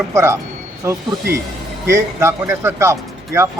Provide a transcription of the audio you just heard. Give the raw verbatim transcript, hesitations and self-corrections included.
परंपरा, संस्कृती हे दाखवण्याचं काम या.